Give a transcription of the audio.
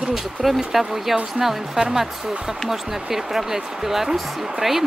Груза. Кроме того, я узнала информацию, как можно переправлять в Беларусь и Украину.